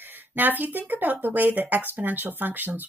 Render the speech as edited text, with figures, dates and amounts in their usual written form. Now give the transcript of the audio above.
Now, if you think about the way that exponential functions